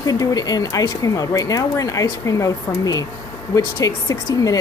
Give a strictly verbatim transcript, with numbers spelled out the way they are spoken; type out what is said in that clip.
Can do it in ice cream mode. Right now we're in ice cream mode for me, which takes sixty minutes.